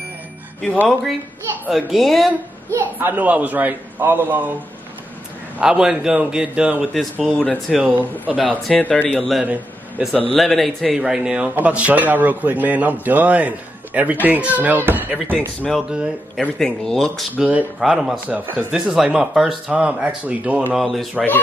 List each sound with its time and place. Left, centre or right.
1.7 s a man's voice: centre
2.7 s a man's voice: right
5.6 s speech: centre
6.9 s a man's voice: centre
7.7 s a man's voice: centre
8.7 s speech: centre
9.1 s a man's voice: centre
10.3 s a man's voice: centre; by 15.3 s right
15.3 s a man's voice: centre
17.4 s a man's voice: centre
17.7 s a man's voice: centre
20.7 s a man's voice: centre